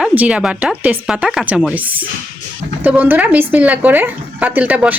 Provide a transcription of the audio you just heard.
জিরা বাটা, তেজপাতা, কাঁচামরিচ। তো বন্ধুরা, বিসমিল্লাহ করে পাতিলটা বসাই।